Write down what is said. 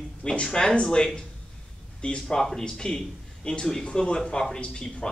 We translate these properties P into equivalent properties P prime.